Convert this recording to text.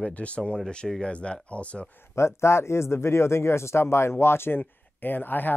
Just so I wanted to show you guys that also. But that is the video. Thank you guys for stopping by and watching. And I have